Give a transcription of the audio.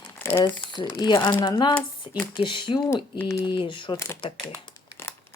І ананас, і кешю, і що це таке?